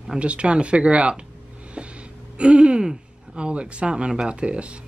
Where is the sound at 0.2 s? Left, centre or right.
Right.